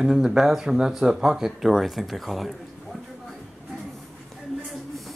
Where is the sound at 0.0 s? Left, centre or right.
Centre.